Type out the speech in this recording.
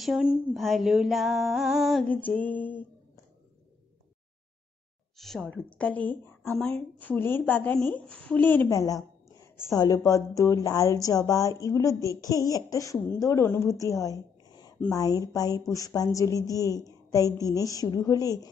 ভীষণ ভালো লাগছে। শরৎকালে আমার ফুলের বাগানে ফুলের মেলা, স্থলপদ্ম, লাল জবা, এগুলো দেখেই একটা সুন্দর অনুভূতি হয়। মায়ের পায়ে পুষ্পাঞ্জলি দিয়ে তাই দিনের শুরু হলে।